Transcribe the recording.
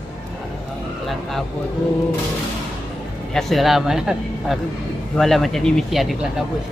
Kelang kabut tu biasalah, jualan macam ni mesti ada kelang kabut.